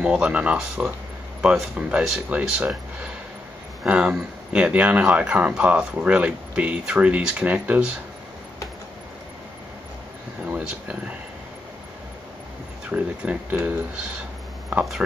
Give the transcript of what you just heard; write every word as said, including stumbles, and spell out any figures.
More than enough for both of them basically. So um, yeah, the only high current path will really be through these connectors. And where's it going? Through the connectors, up through.